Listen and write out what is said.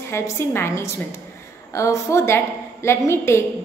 Helps in management. For that, let me take